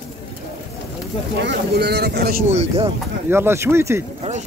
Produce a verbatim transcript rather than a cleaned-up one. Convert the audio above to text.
تقول أنا راه بحال شويت. يلا شويتي.